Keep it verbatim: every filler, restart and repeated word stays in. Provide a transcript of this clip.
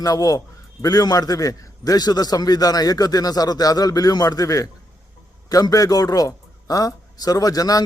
ನಾವು ಬಿಲೀವ್ ಮಾಡ್ತೀವಿ. ದೇಶದ ಸಂವಿಧಾನ ಏಕತೆಯನ್ನು ಸಾರುತ್ತೆ, ಅದರಲ್ಲಿ ಬಿಲೀವ್ ಮಾಡ್ತೀವಿ. ಕೆಂಪೇಗೌಡರು ಆ ಸರ್ವ ಜನಾಂಗ.